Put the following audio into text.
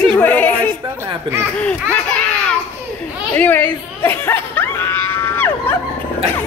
This is real life stuff happening. Anyways.